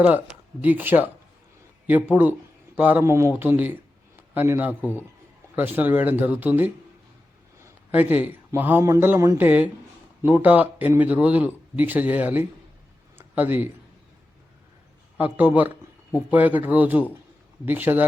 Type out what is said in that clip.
దీక్ష ఎప్పుడు ప్రారంభమవుతుంది అని నాకు ప్రశ్నలు వేయడం జరుగుతుంది. అయితే మహామండలం అంటే 108 రోజులు దీక్ష చేయాలి. అది అక్టోబర్ 31 రోజు దీక్ష.